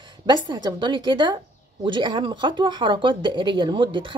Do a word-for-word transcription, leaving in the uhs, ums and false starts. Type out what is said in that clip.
بس هتفضلي كده، ودي اهم خطوة، حركات دائريه لمدة.